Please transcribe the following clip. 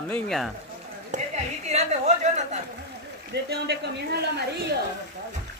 Niña. Desde ahí tirate vos, Jonathan. Desde donde comienza lo amarillo.